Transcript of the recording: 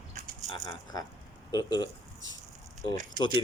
อ่าฮะค่ะ เออเออ เออโทษที